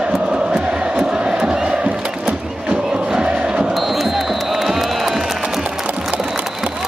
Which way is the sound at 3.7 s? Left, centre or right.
Centre.